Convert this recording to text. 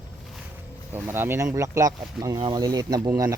So marami ng bulaklak at mga maliliit na bunga na.